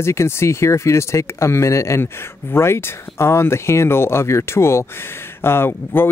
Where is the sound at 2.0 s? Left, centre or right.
Left.